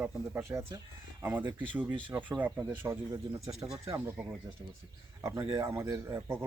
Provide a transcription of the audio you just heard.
আপনাদের পাশে আছে। আমাদের কৃষি অফিস সবসময় আপনাদের সহযোগিতার জন্য চেষ্টা করছে, আমরা প্রকল্পের চেষ্টা করছি। আপনাকে আমাদের প্রকল্প।